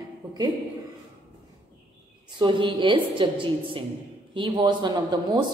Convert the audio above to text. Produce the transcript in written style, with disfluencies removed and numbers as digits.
Okay. So he is Jagjit Singh. He was one of the most